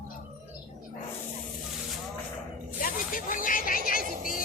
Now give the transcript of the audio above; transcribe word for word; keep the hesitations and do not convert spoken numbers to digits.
อย่าไปติดของยายไหนยายสิตี